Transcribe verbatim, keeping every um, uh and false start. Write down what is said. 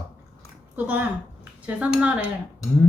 그건 제삿날에 음.